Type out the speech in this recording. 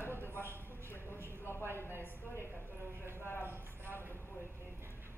В вашем случае это очень глобальная история, которая уже за рамки стран выходит и